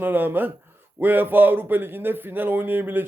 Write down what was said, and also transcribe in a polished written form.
Rağmen UEFA Avrupa Ligi'nde final oynayabilecek.